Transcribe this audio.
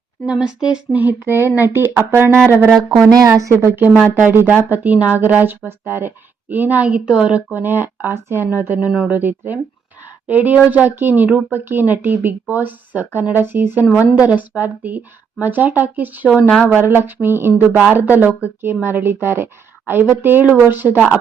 ನಮಸ್ತೆ ಸ್ನೇಹಿತರೆ, ನಟಿ ಅಪರ್ಣಾರವರ ಕೊನೆ ಆಸೆ ಬಗ್ಗೆ ಮಾತಾಡಿದ ಪತಿ ನಾಗರಾಜ್ ವಸ್ತಾರೆ. ಏನಾಗಿತ್ತು ಅವರ ಕೊನೆ ಆಸೆ ಅನ್ನೋದನ್ನು ನೋಡೋದಿದ್ರೆ, ರೇಡಿಯೋ ಜಾಕಿ, ನಿರೂಪಕಿ, ನಟಿ, big boss Kannada season 1ರ ಸ್ಪರ್ಧಿ, ಮಜಾ ಟಾಕೀಸ್ ಶೋನ ವರಲಕ್ಷ್ಮಿ ಇಂದು ಬಾರದ ಲೋಕಕ್ಕೆ ಮರಳಿದ್ದಾರೆ. 57 ವರ್ಷದ.